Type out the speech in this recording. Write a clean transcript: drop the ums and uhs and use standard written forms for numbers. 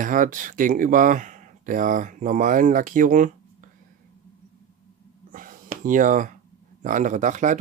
Er hat gegenüber der normalen Lackierung hier eine andere Dachleitung.